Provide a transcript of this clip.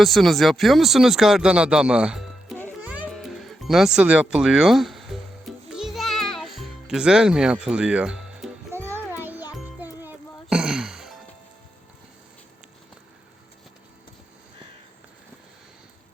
Yapıyorsunuz, yapıyor musunuz kardan adamı? Nasıl yapılıyor? Güzel. Güzel mi yapılıyor? Ben orayı yaptım ve boş.